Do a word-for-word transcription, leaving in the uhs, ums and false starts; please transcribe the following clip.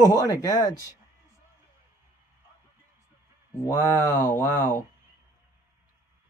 What a catch. Wow, wow.